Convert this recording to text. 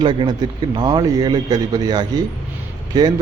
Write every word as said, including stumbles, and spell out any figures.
லக்னத்திற்கு நாலு ஏழுக்கு அதிபதியாகி கேந்திர.